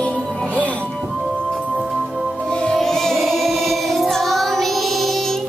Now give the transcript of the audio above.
Little me.